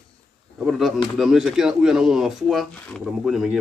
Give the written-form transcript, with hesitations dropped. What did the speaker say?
Hapa tunamnyonyesha kila huyu anaumwa mafua na kuna magonjwa mengine.